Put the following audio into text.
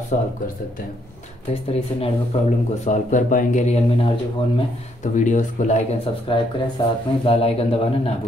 Solve कर सकते हैं। तो इस तरह से नेटवर्क प्रॉब्लम को सॉल्व कर पाएंगे Realme Narzo phone में। तो वीडियोस को like and subscribe करें, साथ में बेल आइकन दबाना ना भूलें।